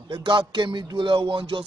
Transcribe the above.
The guy came me do like one just.